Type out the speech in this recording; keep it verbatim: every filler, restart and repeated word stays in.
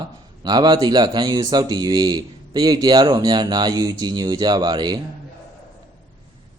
ငါးပါးသီလခံယူဆောက်တည်၍ ပရိတ်တရားတော်များနာယူကြည်ညိုကြပါတယ်။